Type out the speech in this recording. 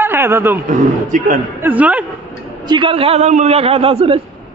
खाया था तुम? चिकन। सूरज चिकन खाया था, मुर्गा खाया था सूरज?